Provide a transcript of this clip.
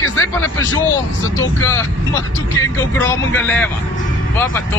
Zdaj pa na Peugeot, zato ker ima tukaj enega ogromnega leva. Pa pa to.